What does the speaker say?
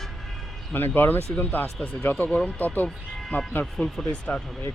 মানে গরমের সিজন তো আসতেছে, যত গরম তত আপনার ফুল ফুটে স্টার্ট হবে।